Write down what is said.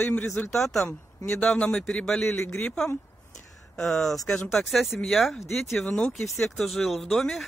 Своим результатом. Недавно мы переболели гриппом. Скажем так, вся семья, дети, внуки, все, кто жил в доме.